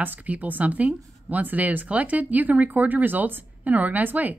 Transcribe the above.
Ask people something. Once the data is collected, you can record your results in an organized way.